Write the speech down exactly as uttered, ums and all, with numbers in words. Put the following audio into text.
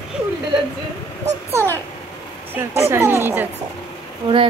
উল্টে যাচ্ছে। সার্কাস নিয়ে যাচ্ছে ওরা।